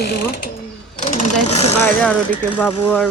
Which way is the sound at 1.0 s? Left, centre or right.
Centre.